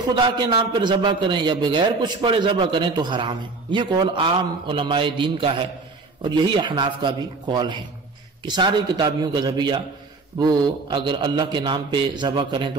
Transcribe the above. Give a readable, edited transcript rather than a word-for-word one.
खुदा के नाम पर ज़बह करें या बगैर कुछ पढ़े ज़बह करें तो हराम है। ये कौल आम उलमाए दीन का है और यही अहनाफ का भी कौल है कि सारे किताबियों का ज़बीहा वो अगर अल्लाह के नाम पे ज़बह करें तो।